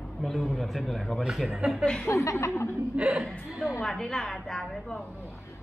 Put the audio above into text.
ไม่รู้เหมือนกันเส้นอะไรเขาไม่ได้เขียนอะไร หนูอ่ะที่หลังอาจารย์ไม่บอกหนูอะ